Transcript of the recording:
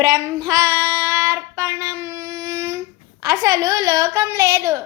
బ్రహ్మార్పణం. అసలు లోకం లేదు.